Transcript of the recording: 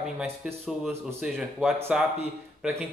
Em mais pessoas, ou seja, o WhatsApp, para quem